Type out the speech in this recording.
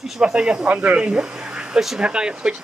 یہِ چھُ باسان یَتھ أنٛدرٕ۔ أسۍ چھِنہٕ ہٮ۪کان یَتھ پٔکِتھ۔